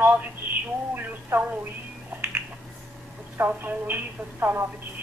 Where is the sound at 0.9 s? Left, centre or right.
Right.